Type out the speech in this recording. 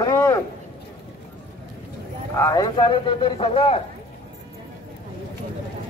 आहे का रे ते तरी सांगा.